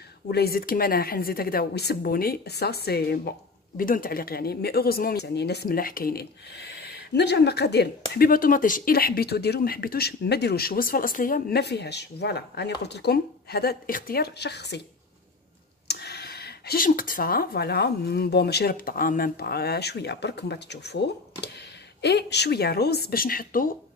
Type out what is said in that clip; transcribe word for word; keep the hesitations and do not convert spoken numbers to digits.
ولا يزيد كيما أنا حنزيد هكذا ويسبوني، ça c'est bon، بدون تعليق يعني. mais heureusement يعني ناس ملاح كاينين. نرجع للمقادير. حبيبه طوماطيش الا حبيتو ديروا، ما حبيتوش ما ديروش، الوصفة الأصلية ما فيهاش. voilà، راني قلت لكم هذا اختيار شخصي. حشيش مقطفه، voilà، bon ماشي ربطه، même pas، شوية برك، من بعد تشوفوا. et شوية روز باش نحطو.